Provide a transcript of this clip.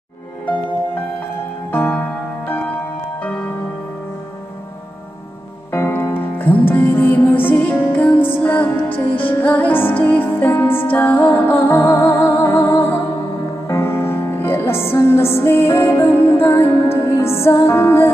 Komm, dreh die Musik ganz laut, ich reiß die Fenster auf. Wir lassen das Leben rein, die Sonne.